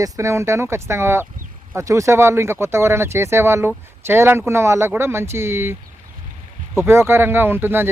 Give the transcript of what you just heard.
చేస్తూనే ఉంటాను. ఖచ్చితంగా చూసేవాళ్ళు, ఇంకా కొత్త ఎవరైనా చేసేవాళ్ళు, చేయాలనుకున్న వాళ్ళకు కూడా మంచి ఉపయోగకరంగా ఉంటుందని.